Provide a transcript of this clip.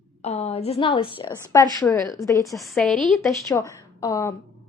Дізнались з першої, здається, серії, те, що.